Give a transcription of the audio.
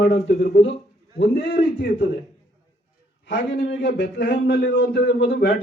ಮಾಡುವಂಥದ್ದು ಇರ್ಬೋದು, ಒಂದೇ ರೀತಿ ಇರ್ತದೆ. ಹಾಗೆ ನಿಮಗೆ ಬೆತ್ಲೆಹೇಮ್ನಲ್ಲಿರುವಂಥದ್ದು ಇರ್ಬೋದು.